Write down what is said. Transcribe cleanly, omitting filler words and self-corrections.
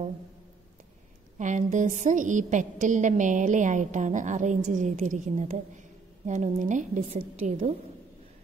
Anthers ഈ പെറ്റലിന്റെ മേലെയായിട്ടാണ് arrange ചെയ്തിരിക്കുന്നത്. ഞാനൊന്നിനെ dissect ചെയ്തു.